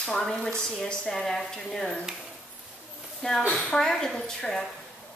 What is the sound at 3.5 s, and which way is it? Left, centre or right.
A woman's voice, centre.